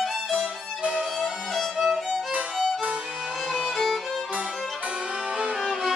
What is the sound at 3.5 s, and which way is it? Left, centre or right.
Violin, centre.